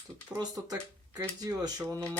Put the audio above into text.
Тут просто таке діло, що воно.